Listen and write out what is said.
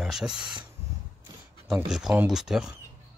VHS. Donc je prends un booster.